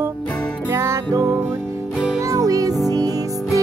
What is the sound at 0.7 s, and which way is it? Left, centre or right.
Music, right.